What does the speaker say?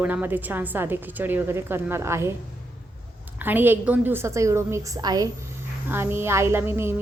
जेवणामध्ये छान साधे खिचडी वगैरे करणार आहे. आणि 1-2 दिवसाचा एवढं मिक्स आहे. आणि आईला मी नेहमी.